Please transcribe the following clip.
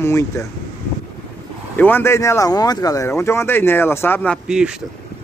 Muita. Eu andei nela ontem, galera. Ontem eu andei nela, sabe? Na pista.